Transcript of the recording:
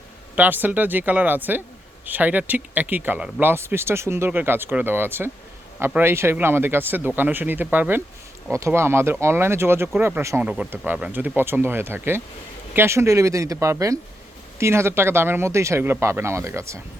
টার্সেলটা যে কালার আছে শাড়িটা ঠিক একই কালার, ব্লাউজ পিসটা সুন্দর করে কাজ করে দেওয়া আছে। আপনারা এই শাড়িগুলো আমাদের কাছে দোকানে এসে নিতে পারবেন অথবা আমাদের অনলাইনে যোগাযোগ করে আপনারা সংগ্রহ করতে পারবেন যদি পছন্দ হয়ে থাকে। ক্যাশ অন ডেলিভারিতে নিতে পারবেন। 3000 টাকা দামের মধ্যে এই শাড়িগুলো পাবেন আমাদের কাছে।